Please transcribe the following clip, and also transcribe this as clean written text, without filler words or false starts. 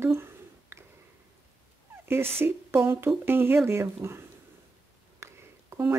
Esse ponto em relevo. Como